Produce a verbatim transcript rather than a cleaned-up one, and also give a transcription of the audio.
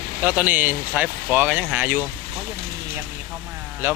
แล้วตอนนี้สายฝอกันยังหาอยู่ ก็ยังมียังมีเข้ามา แล้ว